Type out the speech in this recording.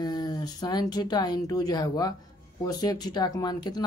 Sine theta into जो है वह कोसेक थीटा का मान कितना।